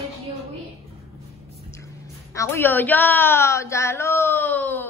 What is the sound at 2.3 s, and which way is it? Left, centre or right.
A woman's voice, centre.